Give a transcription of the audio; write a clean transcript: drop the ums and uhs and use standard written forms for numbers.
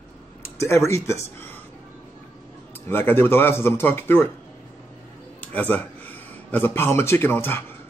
To ever eat this. Like I did with the last ones, I'm gonna talk you through it. As a palm of chicken on top.